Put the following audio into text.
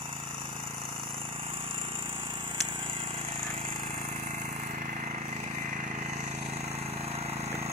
(no speech)